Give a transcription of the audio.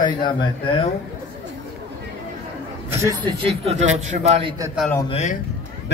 Na metę. Wszyscy ci, którzy otrzymali te talony.